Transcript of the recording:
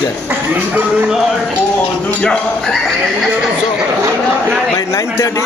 இன்றொரு நாள் போதும். So by 9:30.